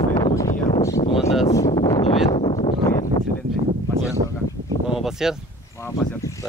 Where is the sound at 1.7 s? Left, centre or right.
Left.